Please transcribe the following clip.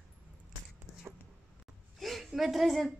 Me traicionó.